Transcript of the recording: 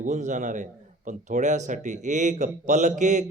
निघून जाणार आहे, पण थोड्यासाठी एक पलके.